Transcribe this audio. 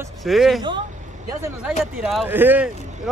Sí. Si no, ya se nos haya tirado. Sí.